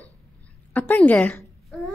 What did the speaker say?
அப்பா எங்க?